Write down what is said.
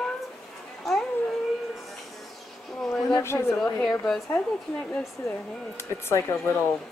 Iris. Oh, I love her little hair bows. How do they connect those to their hair? It's like a little